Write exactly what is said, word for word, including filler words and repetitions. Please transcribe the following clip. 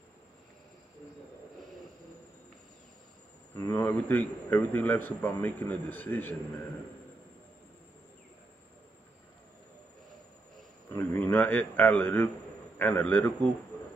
You know, everything, everything life's about making a decision, man. If you're not analytical, analytical,